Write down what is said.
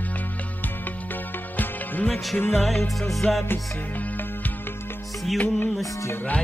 Начинаются записи с юности.